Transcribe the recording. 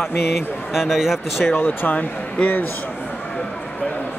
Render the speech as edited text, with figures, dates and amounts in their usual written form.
Me, and I have to say it all the time, is